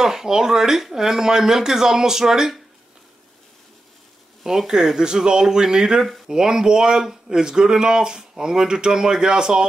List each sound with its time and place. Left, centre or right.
0.0 s speech: centre
4.4 s speech: centre